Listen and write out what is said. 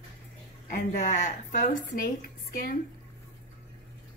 And the faux snake skin.